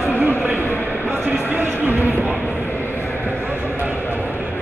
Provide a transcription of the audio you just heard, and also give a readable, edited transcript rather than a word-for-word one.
Будем троих. У нас через стеночку минус 2.